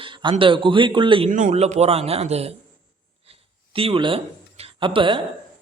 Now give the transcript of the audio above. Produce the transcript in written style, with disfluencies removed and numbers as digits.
அந்த குகைக்குள்ளே இன்னும் உள்ளே போகிறாங்க அந்த தீவில். அப்போ.